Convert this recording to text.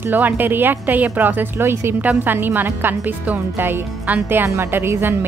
అంటే రియాక్ట్ అయ్యే ప్రాసెస్లో ఈ సిమ్టమ్స్ అన్నీ మనకు కనిపిస్తూ ఉంటాయి. అంతే అనమాట రీజన్.